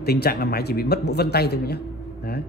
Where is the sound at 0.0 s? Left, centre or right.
Left.